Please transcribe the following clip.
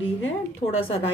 है, थोड़ा सा।